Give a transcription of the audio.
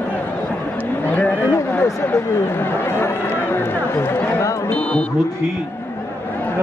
बहुत ही।